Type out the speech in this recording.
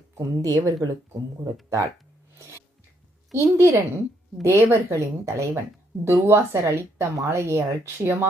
தேவர்களுக்கும் கொடுத்தாள். இந்திரன் தேவர்களின் தலைவன். துர்வாசர் அளித்த மாலையை அலட்சியமாக.